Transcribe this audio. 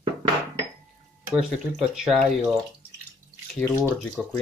Questo è tutto acciaio chirurgico, quindi.